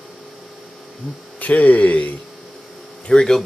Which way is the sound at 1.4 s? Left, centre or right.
Left.